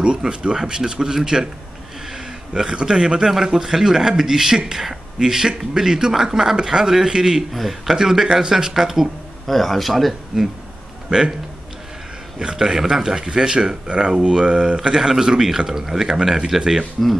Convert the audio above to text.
مفتوحة باش الناس الكل تنجم تشارك. أخي قلت لها يا مدام راكم تخليوا العبد يشك باللي أنتم عندكم عبد حاضر إلى اخره. قالت لي بالك على لسانك قاعد تقول. اي حاجة عليه. باهي. يا أخي قلت لها يا مدام تعرف كيفاش راهو، قالت لي إحنا مزروبين خاطر هذيك عملناها في 3 أيام.